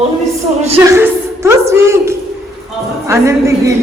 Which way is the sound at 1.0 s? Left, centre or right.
Centre.